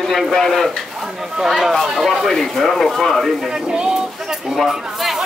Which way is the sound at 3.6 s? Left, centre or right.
Centre.